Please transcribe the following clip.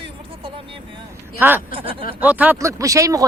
Yumurta falan yemiyor ha. Ha, o tatlık bir şey mi?